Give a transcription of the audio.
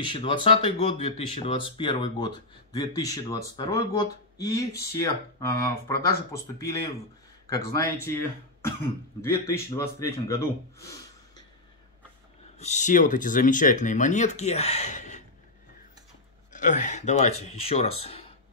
2020 год, 2021 год, 2022 год. И все в продажу поступили, как знаете, в 2023 году. Все вот эти замечательные монетки. Давайте еще раз.